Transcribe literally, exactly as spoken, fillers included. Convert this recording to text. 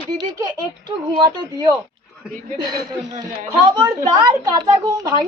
দিদিকে একটু ঘুমাতে দিও। খবরদার কাঁচা ঘুম ভাঙ।